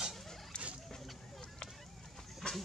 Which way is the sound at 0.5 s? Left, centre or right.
Left.